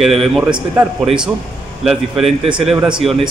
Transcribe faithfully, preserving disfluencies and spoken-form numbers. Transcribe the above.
Que debemos respetar. Por eso, las diferentes celebraciones.